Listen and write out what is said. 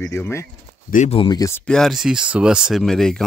Video में। देवभूमि की इस प्यारी सी सुबह से मेरे गांव।